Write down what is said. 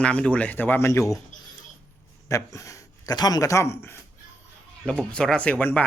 น้ำให้ดูเลย แต่ว่ามันอยู่ แบบ กระท่อมกระท่อม ระบบโซลาร์เซลล์บ้านๆ